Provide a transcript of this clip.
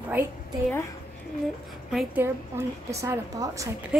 Right there on beside a box. I picked.